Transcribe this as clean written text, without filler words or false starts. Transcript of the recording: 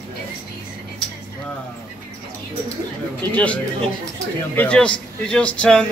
He just turned.